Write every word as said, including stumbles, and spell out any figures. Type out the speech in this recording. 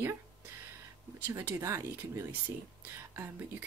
Which if I do that you can really see. Um, but you